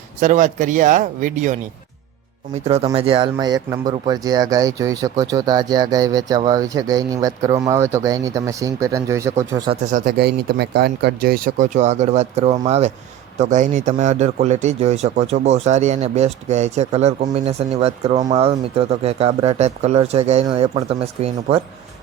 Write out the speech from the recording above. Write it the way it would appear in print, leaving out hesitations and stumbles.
શરૂઆત કરીએ આ વિડીયોની. મિત્રો, તમે જે હાલમાં એક નંબર ઉપર જે આ ગાય જોઈ શકો છો, તો આજે આ ગાય વેચાવા આવી છે. ગાયની વાત કરવામાં આવે તો ગાયની તમે સિંગ પેટર્ન જોઈ શકો છો, સાથે સાથે ગાયની તમે કાન કટ જોઈ શકો છો. આગળ વાત કરવામાં આવે તો ગાયની તમે અડર ક્વોલિટી જોઈ શકો છો. બહુ સારી અને બેસ્ટ ગાય છે. કલર કોમ્બિનેશનની વાત કરવામાં આવે મિત્રો, તો કે કાબરા ટાઈપ કલર છે ગાયનો, એ પણ તમે સ્ક્રીન ઉપર.